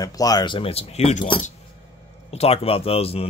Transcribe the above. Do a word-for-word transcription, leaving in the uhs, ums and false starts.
Pliers. They made some huge ones. We'll talk about those in the